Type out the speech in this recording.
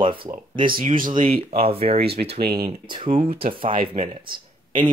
Blood flow. This usually varies between 2 to 5 minutes.